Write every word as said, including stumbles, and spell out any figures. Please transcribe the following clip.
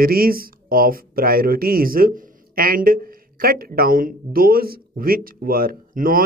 Series of priorities and cut down those which were non.